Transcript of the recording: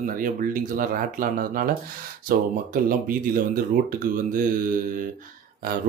நிறைய பில்டிங்ஸ் எல்லாம் ரேட்டில் ஆனதுனால ஸோ மக்கள்லாம் வீதியில் வந்து ரோட்டுக்கு வந்து.